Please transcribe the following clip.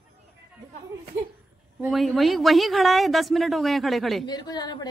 वो वहीं वहीं वहीं खड़ा है, 10 मिनट हो गए हैं खड़े खड़े। मेरे को जाना पड़ेगा।